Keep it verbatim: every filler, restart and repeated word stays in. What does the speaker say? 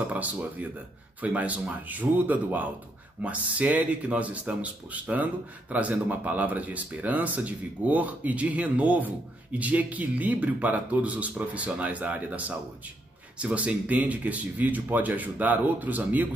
Para a sua vida. Foi mais uma Ajuda do Alto, uma série que nós estamos postando, trazendo uma palavra de esperança, de vigor e de renovo e de equilíbrio para todos os profissionais da área da saúde. Se você entende que este vídeo pode ajudar outros amigos,